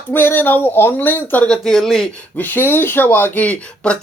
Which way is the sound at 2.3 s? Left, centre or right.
Left.